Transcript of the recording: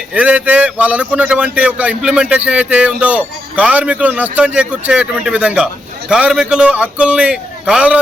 ఏదైతే వాళ్ళు అనుకున్నటువంటి ఒక ఇంప్లిమెంటేషన్ అయితే ఉందో కార్మికులు నష్టం చేకూర్చేటువంటి విధంగా, కార్మికులు హక్కుల్ని కాలరా.